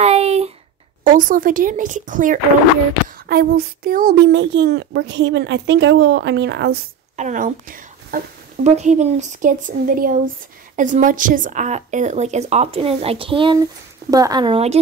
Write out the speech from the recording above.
Bye! Also, if I didn't make it clear earlier, I will still be making Brookhaven. I think I will. I mean, I don't know. Brookhaven skits and videos as much as I, like, as often as I can. But I don't know.